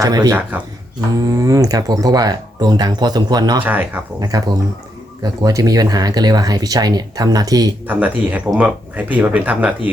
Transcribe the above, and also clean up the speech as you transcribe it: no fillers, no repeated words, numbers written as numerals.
ใช่ไหมพี่ รู้จักครับ อืมครับผมเพราะว่าโด่งดังพอสมควรเนาะ ใช่ครับผม นะครับผมก็กลัวจะมีปัญหาก็เลยว่าให้พี่ชัยเนี่ยทำหน้าที่ ทำหน้าที่ให้ผมมาให้พี่มาเป็นทำหน้าที่